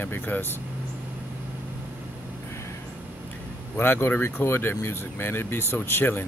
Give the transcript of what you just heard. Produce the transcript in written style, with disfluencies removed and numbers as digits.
Because when I go to record that music, man, it'd be so chilling.